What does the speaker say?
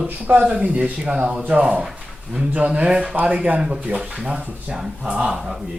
추가적인 예시가 나오죠. 운전을 빠르게 하는 것도 역시나 좋지 않다라고.